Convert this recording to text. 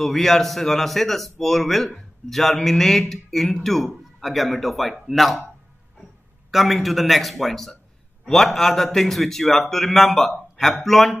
So we are gonna say the spore will germinate into a gametophyte. Now, coming to the next point, sir. What are the things which you have to remember? Haplont